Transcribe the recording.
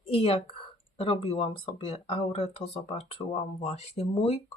I jak robiłam sobie aurę, to zobaczyłam właśnie mój